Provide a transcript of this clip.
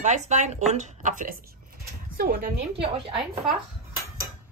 Weißwein und Apfelessig. So, und dann nehmt ihr euch einfach